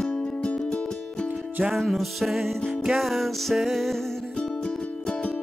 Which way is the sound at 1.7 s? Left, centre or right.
Centre.